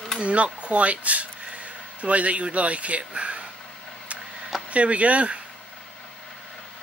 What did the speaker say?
Not quite the way that you would like it. Here we go.